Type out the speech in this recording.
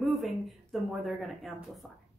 Moving, the more they're going to amplify.